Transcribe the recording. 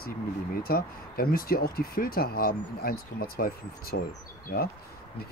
mm, dann müsst ihr auch die Filter haben in 1,25 Zoll. Ja? Und ich